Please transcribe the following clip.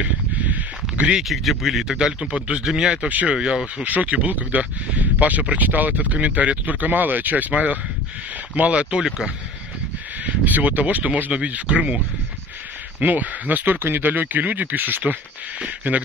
Греки где были и так далее. То есть для меня это вообще, я в шоке был, когда Паша прочитал этот комментарий. Это только малая часть, малая толика всего того, что можно увидеть в Крыму. Ну, настолько недалекие люди пишут, что иногда.